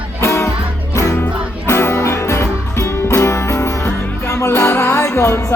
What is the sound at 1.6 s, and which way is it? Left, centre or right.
Music, left.